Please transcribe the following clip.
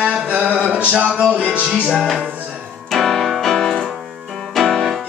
Have the chocolate Jesus.